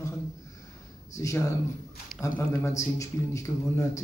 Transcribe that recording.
Sicher hat man, wenn man 10 Spiele nicht gewonnen hat,